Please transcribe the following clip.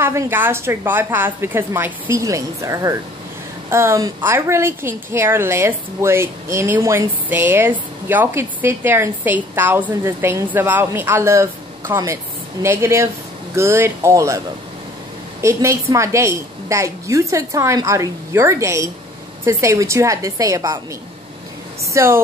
Having gastric bypass because my feelings are hurt. I really can care less what anyone says. Y'all could sit there and say thousands of things about me. I love comments. Negative, good, all of them. It makes my day that you took time out of your day to say what you had to say about me. So